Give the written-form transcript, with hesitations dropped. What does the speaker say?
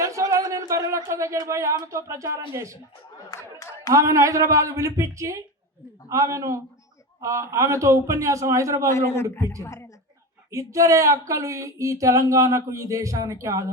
తెలుసో లేదు, నేను బర్రెలక్క దగ్గర పోయి ఆమెతో ప్రచారం చేసిన. ఆమెను హైదరాబాద్ పిలిపించి ఆమెతో ఉపన్యాసం హైదరాబాద్లో కూడా ఇప్పించింది. ఇద్దరే అక్కలు ఈ తెలంగాణకు, ఈ దేశానికి ఆధారం.